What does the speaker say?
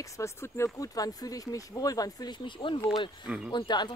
Was tut mir gut, wann fühle ich mich wohl, wann fühle ich mich unwohl. Und da einfach